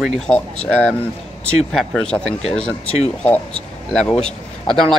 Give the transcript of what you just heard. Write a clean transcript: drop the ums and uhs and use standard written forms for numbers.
Really hot, two peppers I think it is, and two hot levels. I don't like.